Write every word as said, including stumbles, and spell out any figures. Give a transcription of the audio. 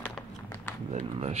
Then.